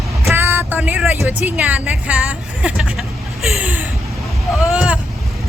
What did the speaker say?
ค่ะ ตอนนี้เราอยู่ที่งานนะคะ โอ้